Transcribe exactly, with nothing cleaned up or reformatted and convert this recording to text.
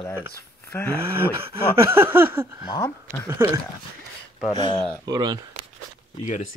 That is fast. Holy fuck. Mom? Nah. But, uh... Hold on. You gotta see.